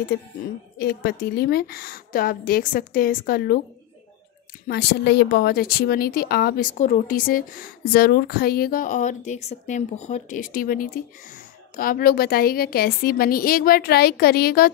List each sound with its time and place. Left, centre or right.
0.1 s a woman's voice: left
4.6 s a woman's voice: left